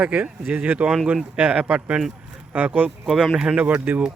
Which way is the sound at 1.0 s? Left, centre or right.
Right.